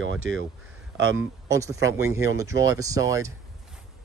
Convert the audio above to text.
Ideal. Onto the front wing here on the driver's side.